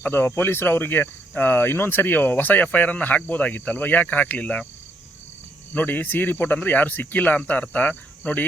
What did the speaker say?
ಅದು ಪೊಲೀಸರು ಅವರಿಗೆ ಇನ್ನೊಂದು ಸರಿ ಹೊಸ FIR ಅನ್ನು ಹಾಕ್ಬೋದಾಗಿತ್ತಲ್ವ? ಯಾಕೆ ಹಾಕಲಿಲ್ಲ? ನೋಡಿ, ಸಿ ರಿಪೋರ್ಟ್ ಅಂದರೆ ಯಾರು ಸಿಕ್ಕಿಲ್ಲ ಅಂತ ಅರ್ಥ. ನೋಡಿ.